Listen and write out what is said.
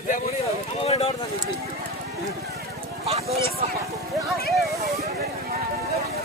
আমার ডর থাকে। পাগল।